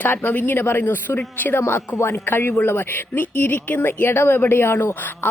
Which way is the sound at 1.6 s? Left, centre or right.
Left.